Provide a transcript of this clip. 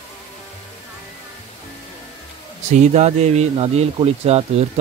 സീതാദേവി നദിയിൽ കുളിച്ച തീർത്ഥ.